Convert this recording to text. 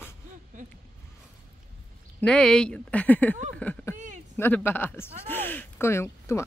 Nee. Naar de baas. Kom jong, doe maar.